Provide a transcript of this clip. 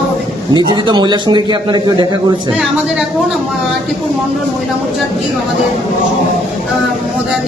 নির্যাতিত মহিলার সঙ্গে কি আপনারা কেউ দেখা করেছেন? হ্যাঁ, আমাদের এখন আরকেপুর মন্ডল মহিলা মোর্চার টিম আমাদের মহোদয়ের।